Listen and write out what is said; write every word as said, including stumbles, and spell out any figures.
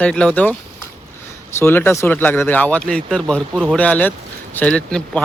साईडला होतो, सोलटा सोलट लागतात. गावातले इतर भरपूर होड्या आल्यात. शैलेशने.